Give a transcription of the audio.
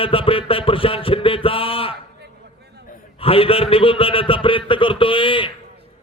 प्रयत्न आहे प्रशांत शिंदेचा. हैदर निघून जाण्याचा प्रयत्न करतोय.